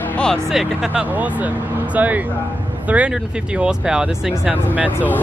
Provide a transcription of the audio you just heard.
Oh, sick. Awesome. So 350 horsepower, this thing sounds mental.